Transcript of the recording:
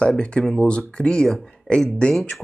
Cybercriminoso cria é idêntico.